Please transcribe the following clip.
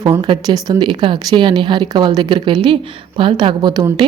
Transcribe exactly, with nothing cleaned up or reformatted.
Phone cut చేస్తుంది. ఇక అక్షయ నిహారిక వాళ్ళ దగ్గరికి వెళ్ళి పాలు తాగబోతూ ఉంటే.